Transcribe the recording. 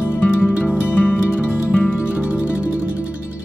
(no speech)